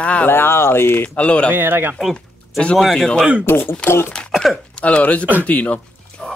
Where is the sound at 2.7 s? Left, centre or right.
Centre.